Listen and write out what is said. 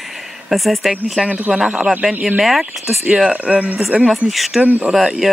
Was heißt, denkt nicht lange drüber nach, aber wenn ihr merkt, dass irgendwas nicht stimmt oder ihr